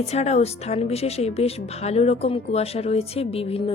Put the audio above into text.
এছাড়াও স্থান বিশেষে বেশ ভালো রকম কুয়াশা রয়েছে বিভিন্ন।